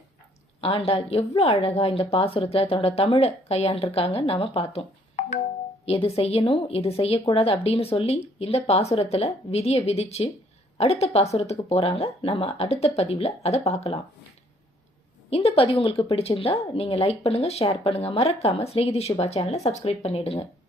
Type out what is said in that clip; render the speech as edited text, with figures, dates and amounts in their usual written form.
ஆண்டாள் எவ்வளோ அழகாக இந்த பாசுரத்தில் தன்னோட தமிழை கையாண்டிருக்காங்க நாம பார்த்தோம். எது செய்யணும் எது செய்யக்கூடாது அப்படின்னு சொல்லி இந்த பாசுரத்தில் விதியை விதிச்சு அடுத்த பாசுரத்துக்கு போகிறாங்க. நம்ம அடுத்த பதிவில் அதை பார்க்கலாம். இந்த பதிவு உங்களுக்கு பிடிச்சிருந்தா நீங்கள் லைக் பண்ணுங்கள், ஷேர் பண்ணுங்கள். மறக்காமல் சிநேகிதி சுபா சேனலை சப்ஸ்கிரைப் பண்ணிவிடுங்க.